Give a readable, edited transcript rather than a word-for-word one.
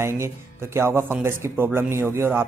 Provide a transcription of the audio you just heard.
तो क्या होगा, फंगस की प्रॉब्लम नहीं होगी और आप।